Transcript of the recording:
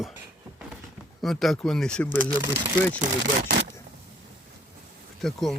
Отак вони себе забезпечили, бачите. В такому.